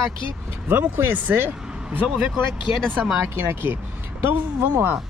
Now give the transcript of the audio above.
Aqui, vamos conhecer, vamos ver qual é que é dessa máquina aqui. Então vamos lá.